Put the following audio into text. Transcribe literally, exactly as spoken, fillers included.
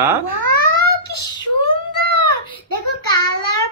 Wow, কি সুন্দর! দেখো কালার।